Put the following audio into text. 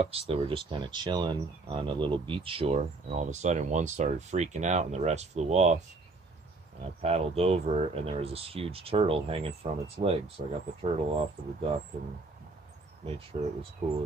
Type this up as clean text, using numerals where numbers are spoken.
Ducks that were just kind of chilling on a little beach shore, and all of a sudden one started freaking out and the rest flew off. And I paddled over and there was this huge turtle hanging from its leg. So I got the turtle off of the duck and made sure it was cool.